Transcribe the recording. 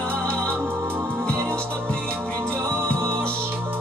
Верил, что ты придешь.